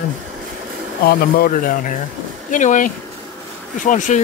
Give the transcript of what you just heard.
On the motor down here. Anyway, just want to show you.